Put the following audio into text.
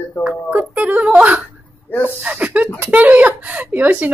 食ってるもう。よし。食ってるよ。吉野。